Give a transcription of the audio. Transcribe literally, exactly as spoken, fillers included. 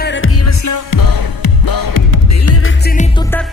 Keep it slow.